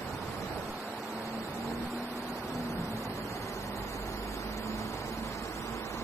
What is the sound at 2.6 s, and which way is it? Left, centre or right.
Vehicle, left.